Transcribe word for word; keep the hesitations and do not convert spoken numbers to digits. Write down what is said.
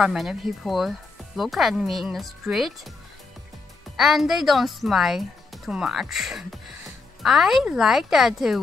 Many people look at me in the street and they don't smile too much. I like that.